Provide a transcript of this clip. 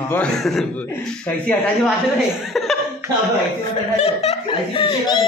कैसे हटा जो बाद में? अब ऐसे मत हटा जो, ऐसे पीछे कर।